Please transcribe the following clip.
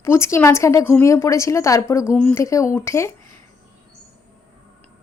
পুচকি মাঝখানটা ঘুমিয়ে পড়েছিল, তারপরে ঘুম থেকে উঠে।